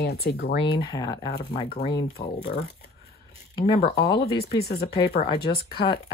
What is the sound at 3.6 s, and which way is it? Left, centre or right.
Speech, left.